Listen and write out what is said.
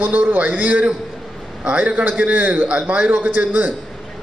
300 വൈദികരും ആയിരക്കണക്കിന് അൽമായരും ഒക്കെ ചെന്ന്.